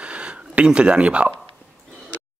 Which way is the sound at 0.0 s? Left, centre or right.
Centre.